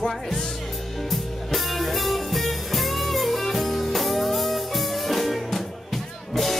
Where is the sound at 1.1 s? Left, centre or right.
Centre.